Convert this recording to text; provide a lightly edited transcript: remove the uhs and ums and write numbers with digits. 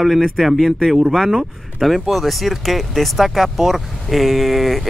En este ambiente urbano. También puedo decir que destaca por